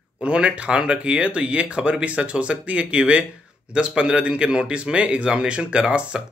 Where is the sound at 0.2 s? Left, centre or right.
Right.